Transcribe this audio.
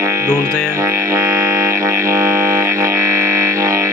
ढूंढते हैं।